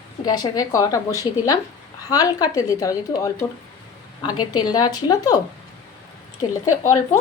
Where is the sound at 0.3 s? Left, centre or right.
Centre.